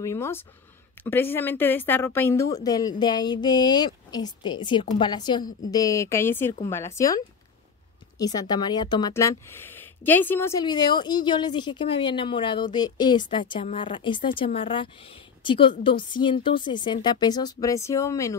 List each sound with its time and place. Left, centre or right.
0.0 s speech: centre